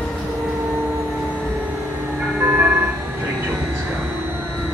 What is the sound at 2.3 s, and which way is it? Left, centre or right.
Vehicle, right.